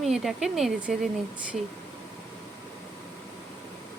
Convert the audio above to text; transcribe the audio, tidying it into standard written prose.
আমি এটাকে নেড়ে চেড়ে নিচ্ছি।